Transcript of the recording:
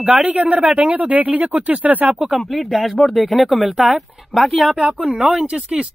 गाड़ी के अंदर बैठेंगे तो देख लीजिए कुछ इस तरह से आपको कंप्लीट डैशबोर्ड देखने को मिलता है। बाकी यहाँ पे आपको 9 इंचेस की।